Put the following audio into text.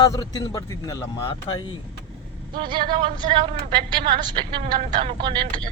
ಆದ್ರೂ ತಿಂದು ಬರ್ತಿದ್ನಲ್ಲಮ್ಮ ತಾಯಿ. ಗುರುಜಿ, ಅದ ಒಂದ್ಸರಿ ಅವ್ರನ್ನ ಭೇಟಿ ಮಾಡಿಸ್ಬೇಕ್ ನಿಮ್ಗಂತ ಅನ್ಕೊಂಡೇನ್ರಿ.